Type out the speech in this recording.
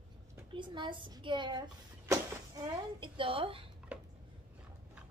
Christmas gift. And ito.